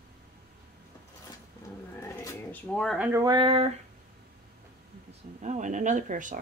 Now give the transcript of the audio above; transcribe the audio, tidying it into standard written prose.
All right, here's more underwear. Oh, and another pair of socks.